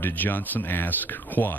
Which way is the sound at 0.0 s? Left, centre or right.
Left.